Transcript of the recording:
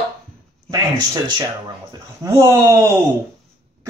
Banished to the Shadow Realm with it. Whoa!